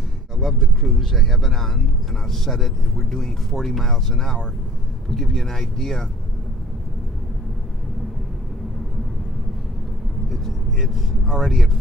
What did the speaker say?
I love the cruise. I have it on, and I'll set it. We're doing 40 miles an hour. To give you an idea, it's already at